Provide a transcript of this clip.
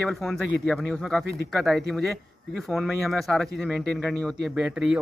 केवल फ़ोन से की थी अपनी, उसमें काफ़ी दिक्कत आई थी मुझे, क्योंकि फ़ोन में ही हमें सारा चीज़ें मेंटेन करनी होती है, बैटरी।